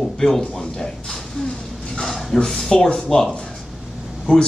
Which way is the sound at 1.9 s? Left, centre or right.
Centre.